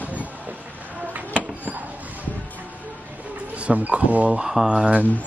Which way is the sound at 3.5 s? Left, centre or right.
Right.